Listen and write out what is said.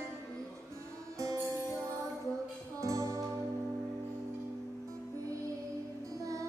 Mountains are apart.